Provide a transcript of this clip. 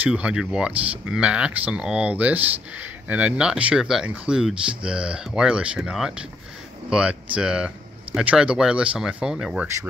200 watts max on all this, and I'm not sure if that includes the wireless or not, but I tried the wireless on my phone. It works